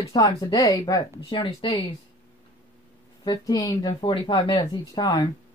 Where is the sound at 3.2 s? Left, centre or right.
Centre.